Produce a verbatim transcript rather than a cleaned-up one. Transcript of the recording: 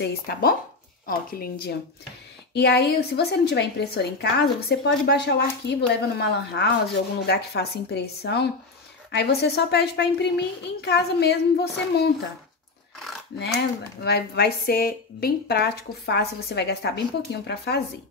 Tá bom? Ó, que lindinho. E aí, se você não tiver impressora em casa, você pode baixar o arquivo, leva numa lan house, algum lugar que faça impressão. Aí você só pede pra imprimir e em casa mesmo você monta, né? Vai, vai ser bem prático, fácil, você vai gastar bem pouquinho pra fazer.